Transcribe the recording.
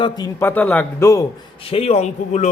3 পাতা লাগতো, সেই অঙ্কগুলো।